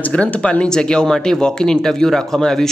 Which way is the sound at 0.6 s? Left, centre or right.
Centre.